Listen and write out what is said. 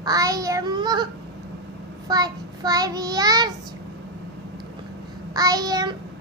I am 5 years. I am.